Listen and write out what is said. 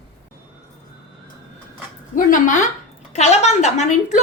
గుండమ్మ, కలబంద మన ఇంట్లో.